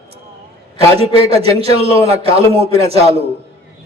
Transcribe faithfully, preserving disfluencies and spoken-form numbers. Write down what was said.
కాజిపేట జంక్షన్లో నా కాలు మోపిన చాలు.